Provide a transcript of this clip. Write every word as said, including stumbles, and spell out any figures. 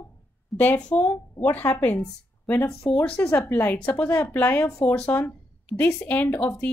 Therefore, what happens when a force is applied? Suppose I apply a force on this end of the